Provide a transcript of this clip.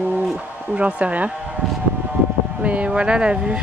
Ou j'en sais rien. Mais voilà la vue.